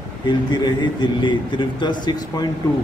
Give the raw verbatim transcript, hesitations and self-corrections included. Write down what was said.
हिलती रही दिल्ली। तीव्रता six point two.